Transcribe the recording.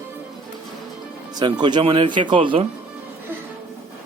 Sen kocaman erkek oldun.